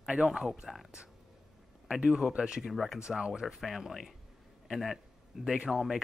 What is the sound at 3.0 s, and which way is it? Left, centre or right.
Speech, right.